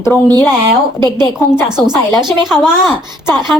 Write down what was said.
ตรงนี้แล้วเด็กๆ คงจะสงสัยแล้วใช่ไหมคะว่า จะทำ